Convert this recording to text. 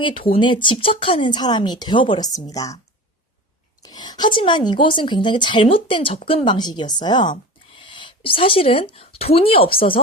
돈에 집착하는 사람이 되어버렸습니다. 하지만 이것은 굉장히 잘못된 접근 방식이었어요. 사실은 돈이 없어서